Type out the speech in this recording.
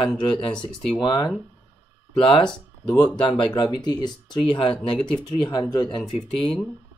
161 plus the work done by gravity is negative 315.